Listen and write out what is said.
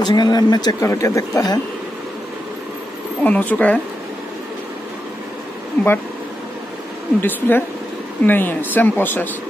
Single में check करके देखता है, ऑन हो चुका है, बट डिस्प्ले नहीं है। Same process.